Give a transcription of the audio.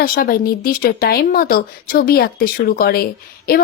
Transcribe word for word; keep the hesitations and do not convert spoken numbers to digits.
সবাই নির্দিষ্ট টাইম মতো ছবি আঁকতে শুরু করে এবং।